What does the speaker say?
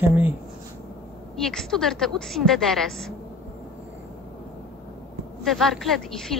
Kjemi. Jeg studerte utseendet deres. De var kledd i.